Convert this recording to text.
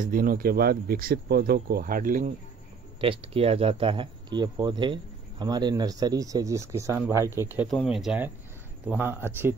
दिनों के बाद विकसित पौधों को हार्डलिंग टेस्ट किया जाता है कि ये पौधे हमारे नर्सरी से जिस किसान भाई के खेतों में जाए तो वहाँ अच्छी